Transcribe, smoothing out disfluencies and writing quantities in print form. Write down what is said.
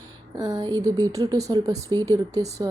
ಇದು ಬೀಟ್ರೂಟು ಸ್ವಲ್ಪ ಸ್ವೀಟ್ ಇರುತ್ತೆ. ಸೊ.